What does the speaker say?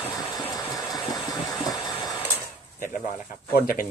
เสร็จเรียบร้อยแล้วครับก้นจะเป็น